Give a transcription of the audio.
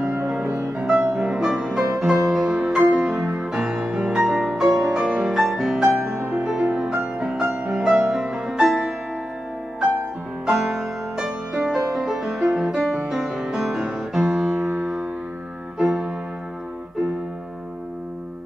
(no speech)